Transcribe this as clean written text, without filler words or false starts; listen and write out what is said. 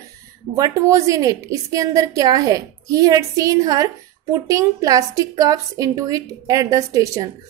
What was in it, इसके अंदर क्या है? He had seen her putting plastic cups into it at the station.